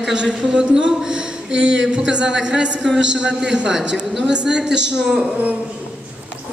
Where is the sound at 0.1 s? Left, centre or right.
Centre.